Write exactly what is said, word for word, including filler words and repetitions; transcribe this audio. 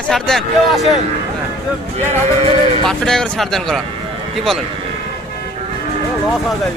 ছাড় দেন, পাঁচশো টাকা করে ছাড় দেন করা, কি বলেন? লস হয়ে যায়।